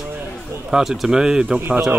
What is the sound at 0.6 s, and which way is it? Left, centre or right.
Speech, centre.